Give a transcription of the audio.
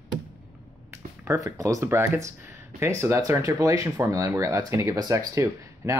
Perfect, close the brackets. Okay, so that's our interpolation formula, and that's going to give us x2. Now,